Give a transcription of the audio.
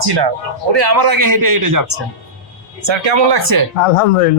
না, উনি আমার আগে হেঁটে হেঁটে যাচ্ছেন। স্যার, কেমন লাগছে? আলহামদুলিল্লাহ।